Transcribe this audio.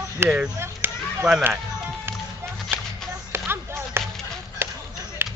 Yeah, why not? I'm done.